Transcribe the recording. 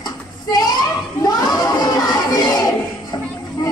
Say no to plastic.